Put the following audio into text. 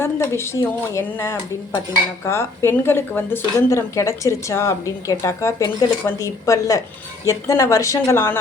உணர்ந்த விஷயம் என்ன அப்படின்னு பார்த்தீங்கன்னாக்கா, பெண்களுக்கு வந்து சுதந்திரம் கிடச்சிருச்சா அப்படின்னு கேட்டாக்கா, பெண்களுக்கு வந்து இப்போ இல்லை, எத்தனை வருஷங்கள்.